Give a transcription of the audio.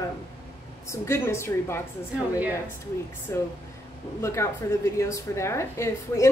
Some good mystery boxes coming next week, so look out for the videos for that. If we end